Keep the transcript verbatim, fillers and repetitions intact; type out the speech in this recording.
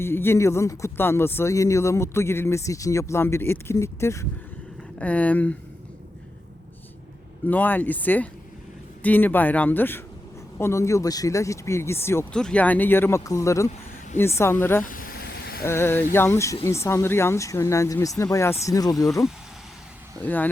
Yeni yılın kutlanması, yeni yıla mutlu girilmesi için yapılan bir etkinliktir. Ee, Noel ise dini bayramdır. Onun yılbaşıyla hiçbir ilgisi yoktur. Yani yarım akıllıların insanlara e, yanlış insanları yanlış yönlendirmesine bayağı sinir oluyorum. Yani.